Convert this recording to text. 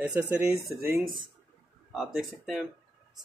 Accessories, rings आप देख सकते हैं।